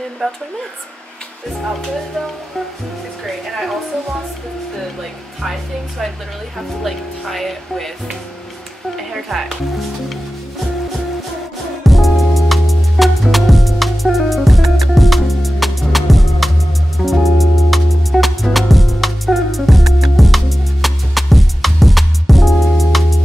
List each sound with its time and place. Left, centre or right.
0.2 s speech: left
3.3 s speech: centre
6.8 s speech: centre
8.9 s music: centre
11.8 s music: centre